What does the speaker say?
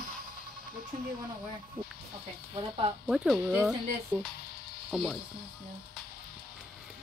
Which one do you want to wear? Okay, what about What the this and this? Oh my. This one's new.